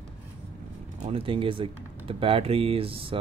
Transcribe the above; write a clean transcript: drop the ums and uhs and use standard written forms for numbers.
Only thing is, like, the battery is